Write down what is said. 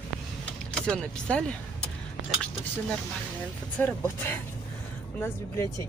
Все написали, так что все нормально. МФЦ работает. У нас в библиотеке.